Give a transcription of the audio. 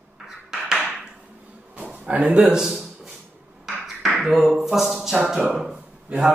And in this, the first chapter, we have